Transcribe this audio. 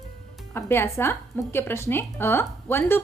ಅಭ್ಯಾಸ. ಮುಖ್ಯ ಪ್ರಶ್ನೆ ಅ 1.